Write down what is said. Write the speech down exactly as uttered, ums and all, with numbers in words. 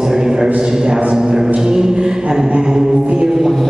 thirty-first, two thousand thirteen, at an annual fee of one